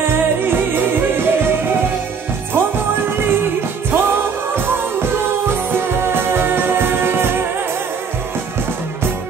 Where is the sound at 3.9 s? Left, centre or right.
Right.